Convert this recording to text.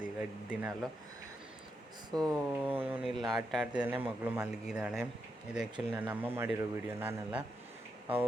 ಈಗ ದಿನಾಲು. ಸೊ ಇವನು ಇಲ್ಲಿ ಆಟ ಆಡ್ತಿದ್ದಾನೆ, ಮಗಳು ಮಲಗಿದ್ದಾಳೆ. ಇದು ಆ್ಯಕ್ಚುಲಿ ನನ್ನ ಅಮ್ಮ ಮಾಡಿರೋ ವಿಡಿಯೋ, ನಾನಲ್ಲ.